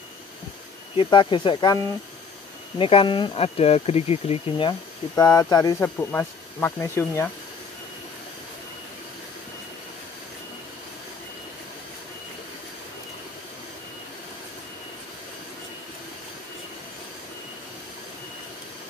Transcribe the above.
Kita gesekkan, ini kan ada gerigi-geriginya, kita cari serbuk magnesiumnya.